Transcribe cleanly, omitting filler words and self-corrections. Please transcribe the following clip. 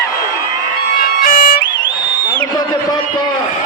Anupate papa.